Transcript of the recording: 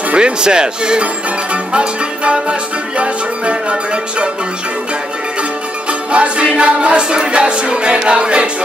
Princess. Μαζί να μαστουριάσουμε να παίξω μπουζουκάκι. Μαζί να μαστουριάσουμε να παίξω.